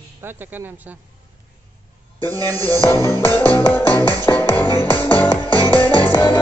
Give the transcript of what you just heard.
Test cho các anh em xem. Thương em dựa dẫm bơ vơ.